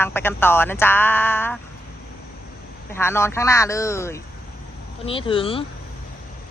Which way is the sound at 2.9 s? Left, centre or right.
Centre.